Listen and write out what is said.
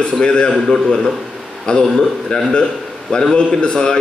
സ്വമേധയാ മുന്നോട്ട് വരണം. അതൊന്ന്. രണ്ട്, വനംവകുപ്പിന്റെ സഹായം.